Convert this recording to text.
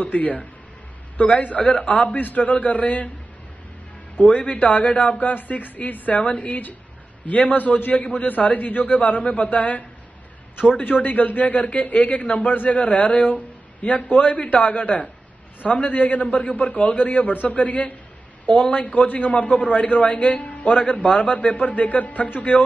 होती है। तो गाइस अगर आप भी स्ट्रगल कर रहे हैं, कोई भी टारगेट आपका 6 ईच 7 ईच, ये मत सोचिए कि मुझे सारी चीजों के बारे में पता है। छोटी छोटी गलतियां करके एक एक नंबर से अगर रह रहे हो या कोई भी टारगेट है, सामने दिए गए नंबर के ऊपर कॉल करिए, व्हाट्सअप करिए, ऑनलाइन कोचिंग हम आपको प्रोवाइड करवाएंगे। और अगर बार बार पेपर देकर थक चुके हो।